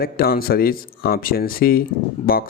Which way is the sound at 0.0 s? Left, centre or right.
Left.